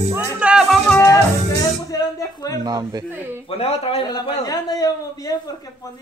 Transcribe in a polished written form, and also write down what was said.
¡Vamos! Ustedes se pusieron de acuerdo. No, hombre. Sí. Poné otra vez, no la puedo. Mañana íbamos bien porque ponía.